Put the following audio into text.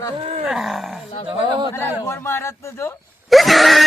અરે ગોર મહારાજ તો જો.